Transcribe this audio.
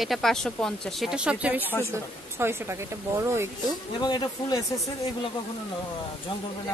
এটা 550, এটা সবচেয়ে বেশি সুন্দর, 600 টাকা। এটা বড় একটু, এবং এটা ফুল এসএস এর, এগুলো কখনো জং ধরবে না।